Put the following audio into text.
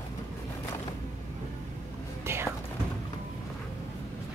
Damn.